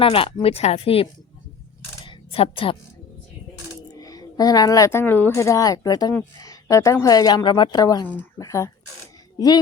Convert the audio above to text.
นั่นแหละมิจฉาชีพ ชับๆ เพราะฉะนั้นเราต้องรู้ให้ได้ เราต้องพยายามระมัดระวังนะคะ ยิ่ง